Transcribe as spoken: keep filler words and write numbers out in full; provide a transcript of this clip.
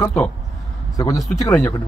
Kartu. Sakau, nes tu tikrai nieko.